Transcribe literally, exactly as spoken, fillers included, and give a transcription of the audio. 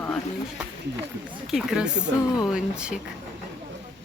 Гарний. Який красунчик.